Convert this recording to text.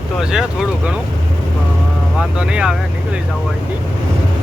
તો છે થોડું ઘણું, વાંધો નહીં આવે, નીકળી જવું અહીંથી.